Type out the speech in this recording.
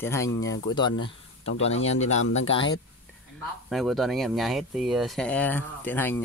Tiến hành cuối tuần, trong tuần anh em đi làm tăng ca hết. Nay cuối tuần anh em ở nhà hết thì sẽ tiến hành.